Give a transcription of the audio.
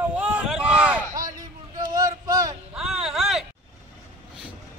वर पाय, खाली मुंडकं वर पाय. हाय हाय.